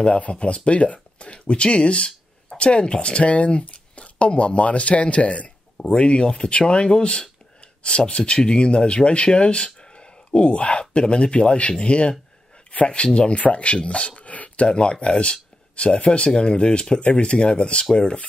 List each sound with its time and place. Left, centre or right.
0.3 s speech: left
5.9 s speech: left
14.1 s a sound: left
14.7 s speech: left